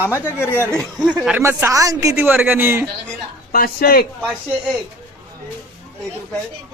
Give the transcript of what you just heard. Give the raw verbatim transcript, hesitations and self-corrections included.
मामाच्या घरी आले. अरे मग सांग किती वर्गणी? पाचशे एक. पाचशे एक. एक रुपये.